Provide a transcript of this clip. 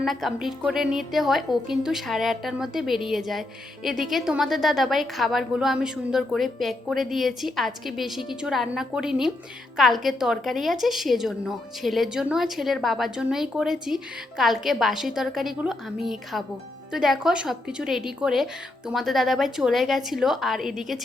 Complete করে নিতে হয়, ও কিন্তু 8:30টার মধ্যে বেরিয়ে যায়। এদিকে তোমাদের দাদাভাই খাবারগুলো আমি সুন্দর করে প্যাক করে দিয়েছি। আজকে বেশি কিছু রান্না করিনি, কালকে তরকারি আছে সেজন্য ছেলের জন্য আর ছেলের বাবার জন্যই করেছি। কালকে বাসি তরকারিগুলো আমিই খাবো। তো দেখো সব কিছু রেডি করে তোমাদের দাদাভাই চলে গেছিলো। আর এদিকে